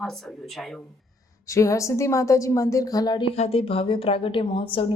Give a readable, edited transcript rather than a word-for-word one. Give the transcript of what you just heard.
મહોત્સવ યોજાયો. શ્રી હરસિદ્ધિ માતાજી મંદિર, ખલાડી ખાતે ભવ્ય પ્રાગટ્ય મહોત્સવની.